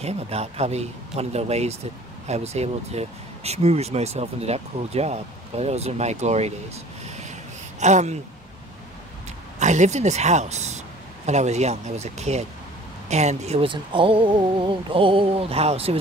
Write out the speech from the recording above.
Came about, probably one of the ways that I was able to schmooze myself into that cool job. But those are my glory days. I lived in this house when I was young. I was a kid. And it was an old, old house. It was